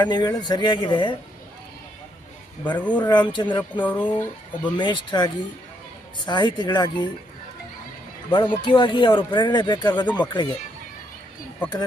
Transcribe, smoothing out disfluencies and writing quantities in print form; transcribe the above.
ನೀವು ಹೇಳೋದು ಸರಿಯಾಗಿದೆ. ಬರಗೂರು ರಾಮಚಂದ್ರಪ್ಪನವರು ಒಬ್ಬ ಮೇಷ್ಟ್ರಾಗಿ, ಸಾಹಿತಿಗಳಾಗಿ, ಭಾಳ ಮುಖ್ಯವಾಗಿ ಅವರು ಪ್ರೇರಣೆ ಬೇಕಾಗೋದು ಮಕ್ಕಳಿಗೆ. ಪಕ್ಕದ.